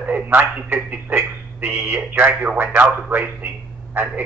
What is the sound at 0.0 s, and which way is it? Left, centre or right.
A man's voice, right.